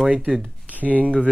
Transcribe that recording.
Anointed King of